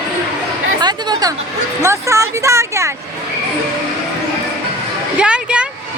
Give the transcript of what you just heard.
Hadi bakalım. Masal, bir daha gel. Gel gel.